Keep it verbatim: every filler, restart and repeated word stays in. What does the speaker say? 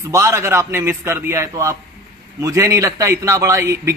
बार अगर आपने मिस कर दिया है तो आप, मुझे नहीं लगता इतना बड़ा।